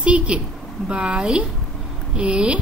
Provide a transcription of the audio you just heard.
C K, by A.